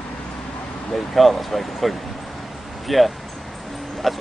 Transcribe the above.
No, you can't. That's a very good point. Yeah, that's